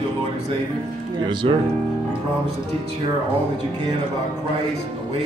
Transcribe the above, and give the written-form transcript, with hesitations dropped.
Your Lord and Savior? Yes, sir. You promise to teach her all that you can about Christ and the way.